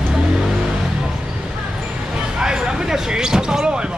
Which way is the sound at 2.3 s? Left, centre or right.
Centre.